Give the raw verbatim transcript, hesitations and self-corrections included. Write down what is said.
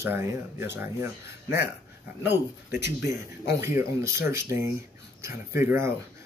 I am. Yes, I am. Now, I know that you've been on here on the search thing, trying to figure out.